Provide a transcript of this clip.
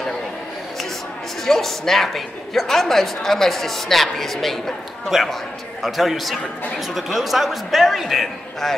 This is you're snappy. You're almost as snappy as me, but not quite. I'll tell you a secret. These were the clothes I was buried in. Oh.